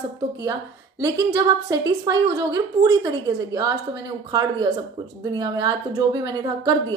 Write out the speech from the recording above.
सब तो किया। लेकिन जब आप सेटिस्फाई हो जाओगे पूरी तरीके से कि आज तो मैंने उखाड़ दिया सब कुछ दुनिया में, आज तो जो भी मैंने था कर दिया।